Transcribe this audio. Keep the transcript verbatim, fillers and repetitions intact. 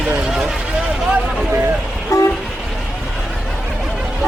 এদিকে।